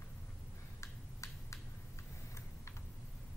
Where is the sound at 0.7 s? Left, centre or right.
Left.